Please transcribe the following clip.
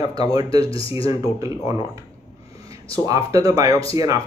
Have covered the disease in total or not. So after the biopsy and after